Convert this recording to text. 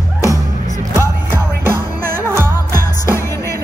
So buddy, you're a young man, hard man, swinging in.